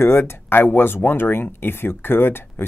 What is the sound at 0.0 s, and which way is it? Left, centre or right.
Speech, left.